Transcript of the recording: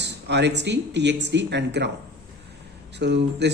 RXD, TXD and ground. So this